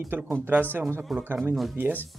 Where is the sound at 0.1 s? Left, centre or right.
Right.